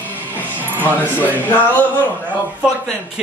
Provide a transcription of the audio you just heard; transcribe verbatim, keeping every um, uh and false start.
Honestly. No, hold on now. Oh, fuck them kids.